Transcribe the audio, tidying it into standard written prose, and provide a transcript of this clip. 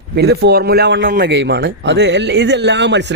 ഇത് ഫോർമുല 1 എന്ന ഗെയിമാണ്. ഇതെല്ലാ മത്സര.